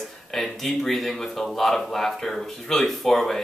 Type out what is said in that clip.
And deep breathing with a lot of laughter, which is really four ways.